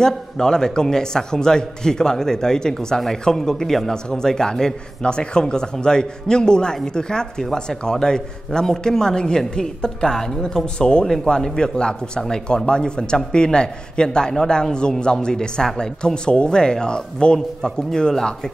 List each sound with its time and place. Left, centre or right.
0.0 s a man's voice: centre